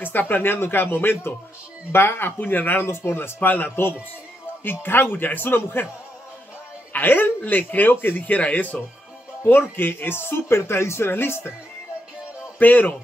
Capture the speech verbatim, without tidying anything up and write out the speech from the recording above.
Está planeando en cada momento. Va a apuñalarnos por la espalda a todos. Y Kaguya es una mujer. A él le creo que dijera eso, porque es súper tradicionalista. Pero